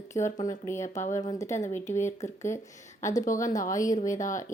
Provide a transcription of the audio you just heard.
Cure பண்ணக்கூடிய power வந்துட்டு அந்த வெட்டிவேருக்கு இருக்குது. அது போக அந்த ஆயுர்வேதா.